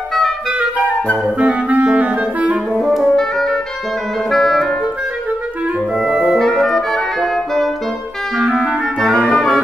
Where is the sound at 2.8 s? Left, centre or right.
Centre.